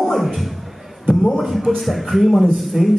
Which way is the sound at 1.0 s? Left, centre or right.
Left.